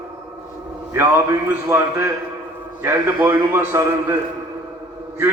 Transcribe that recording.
Bir abimiz vardı, geldi boynuma sarıldı.